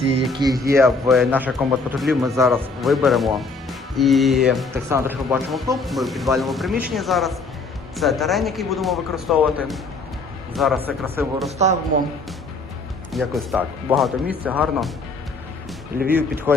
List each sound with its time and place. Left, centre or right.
0.3 s speech: centre
11.5 s speech: right
13.1 s speech: centre
16.1 s speech: centre